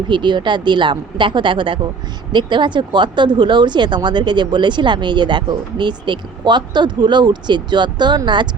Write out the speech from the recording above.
ভিডিওটা দিলাম। দেখো দেখো দেখো, দেখতে পাচ্ছ কত ধুলো উঠছে? তোমাদেরকে যে বলেছিলাম, এই যে দেখো নিচ থেকে কত ধুলো উঠছে। যত নাচ।